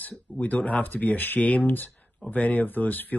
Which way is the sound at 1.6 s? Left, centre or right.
Left.